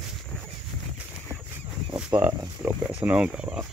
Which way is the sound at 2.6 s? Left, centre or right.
Centre.